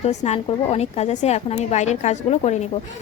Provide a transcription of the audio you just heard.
তো স্নান করব, অনেক কাজ আছে, এখন আমি বাইরের কাজগুলো করে নেব।